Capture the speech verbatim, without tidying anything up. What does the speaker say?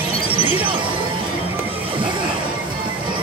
右だ。中だ。